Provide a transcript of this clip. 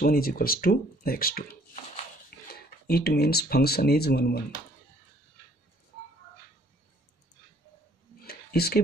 Is equals to x2. It means function is 1 1। इसके।